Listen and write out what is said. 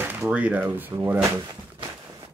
burritos or whatever.